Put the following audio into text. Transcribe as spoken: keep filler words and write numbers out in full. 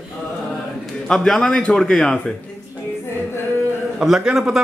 अब जाना नहीं छोड़ के यहाँ से। अब लग गया ना पता।